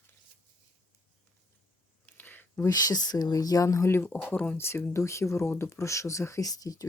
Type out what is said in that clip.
Вищі сили, янголів-охоронців, духів роду, прошу, захистіть.